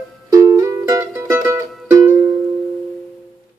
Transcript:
(no speech)